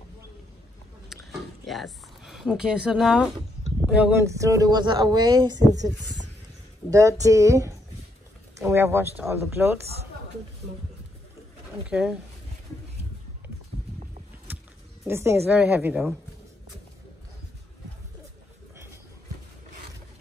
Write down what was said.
Yes. Okay, so now we are going to throw the water away since it's dirty and we have washed all the clothes. Okay. This thing is very heavy though.